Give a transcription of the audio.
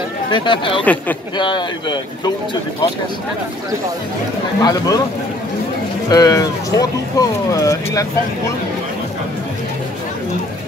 Okay. Her er et diplom til din postkasse. Dejligt at møde dig. Tror du på en eller anden form for Gud?